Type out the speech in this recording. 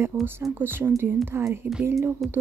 Ve Oğuzhan Koç'un düğün tarihi belli oldu.